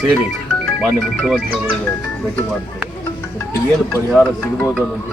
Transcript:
ಸೇರಿ ಮಾನ್ಯ ಮುಖ್ಯಮಂತ್ರಿಗಳಿಗೆ ಭೇಟಿ ಮಾಡ್ತೇವೆ. ಏನು ಪರಿಹಾರ ಸಿಗ್ಬೋದು ಅನ್ನೋಂಥ.